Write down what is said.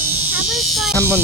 잡을 거야. 한번.